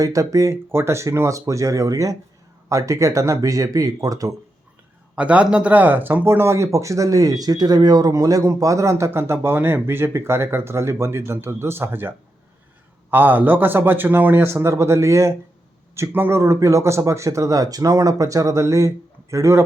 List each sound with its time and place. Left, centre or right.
0.0 s speech: right
5.1 s speech: centre; by 19.6 s right